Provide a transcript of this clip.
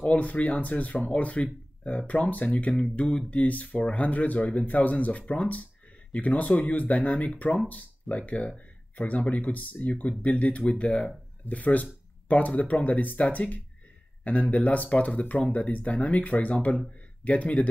All three answers from all three prompts, and you can do this for hundreds or even thousands of prompts. You can also use dynamic prompts, like for example, you could build it with the first part of the prompt that is static, and then the last part of the prompt that is dynamic. For example, get me the